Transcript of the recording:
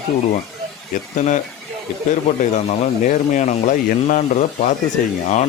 விடுவேன். எத்தனை எப்பேற்பட்ட இதாக இருந்தாலும் நேர்மையானவங்களா என்னன்றதை பார்த்து செய்யுங்க.